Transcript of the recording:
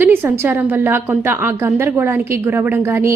బుధుని సంచారం వల్ల కొంత ఆ గందరగోళానికి గురవడం గానీ,